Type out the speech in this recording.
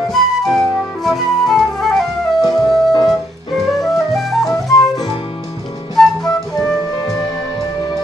(no speech)